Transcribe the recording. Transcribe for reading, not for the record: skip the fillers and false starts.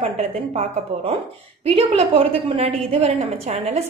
பண்ணுறதுன்னு பார்க்க போகிறோம். வீடியோக்குள்ளே போகிறதுக்கு முன்னாடி இதுவரை நம்ம சேனலை